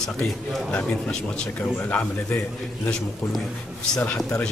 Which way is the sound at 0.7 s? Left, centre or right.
Left.